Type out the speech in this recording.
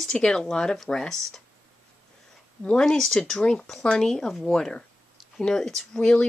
To get a lot of rest. One is to drink plenty of water. You know, it's really,